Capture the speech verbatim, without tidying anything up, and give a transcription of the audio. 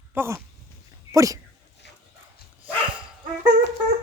പോക്കോ, പൊടി.